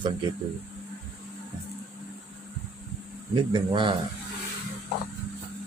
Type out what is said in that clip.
สังเกตดู นิดหนึ่งว่า